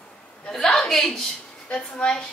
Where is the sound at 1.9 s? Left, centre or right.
Centre.